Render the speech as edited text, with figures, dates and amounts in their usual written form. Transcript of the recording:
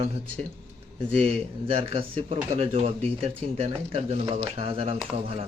হচ্ছে যে যার কাছে পরকালের জবাবদিহিতার চিন্তা নাই, তার জন্য বাবা শাহজালাল সব হালাল।